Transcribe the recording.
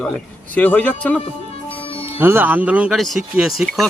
বলে সে হয়ে যাচ্ছে না তো। দাদা, আন্দোলনকারী শিক্ষক।